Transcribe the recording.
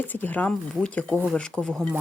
30 грам будь-якого вершкового масла.